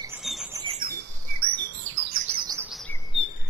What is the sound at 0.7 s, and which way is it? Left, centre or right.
Bird, right.